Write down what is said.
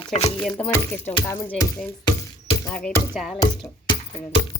పచ్చడి ఎంతమందికి ఇష్టం కామెంట్ చేయండి ఫ్రెండ్స్. నాకైతే చాలా ఇష్టం. చూడండి.